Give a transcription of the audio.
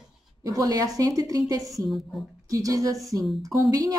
Eu vou ler a 135, que diz assim: combine